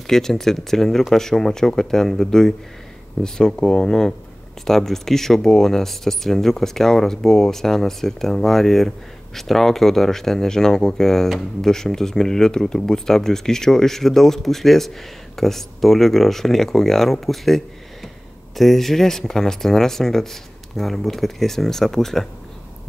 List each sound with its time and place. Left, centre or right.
0.0 s speech: centre